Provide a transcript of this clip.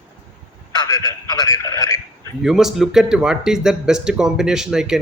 അതെ, അതറിയാം സാർ, അറിയാം. You must look at what is that best combination I can.